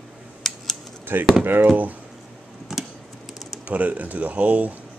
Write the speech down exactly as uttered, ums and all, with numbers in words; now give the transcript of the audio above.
Take the barrel, put it into the hole.